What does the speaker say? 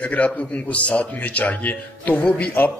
अगर आप लोगों को साथ में चाहिए तो वो भी आप।